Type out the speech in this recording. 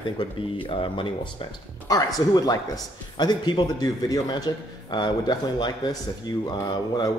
Think would be money well spent. All right, so who would like this? I think people that do video magic would definitely like this. If you want to